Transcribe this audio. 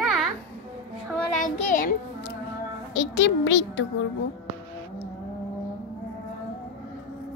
সবার আগে একটি বৃত্ত করব।